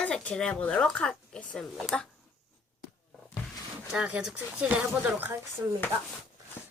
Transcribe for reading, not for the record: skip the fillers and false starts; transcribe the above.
색칠을 해보도록 하겠습니다. 자, 계속 색칠을 해보도록 하겠습니다.